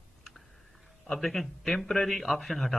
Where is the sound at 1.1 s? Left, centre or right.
Centre.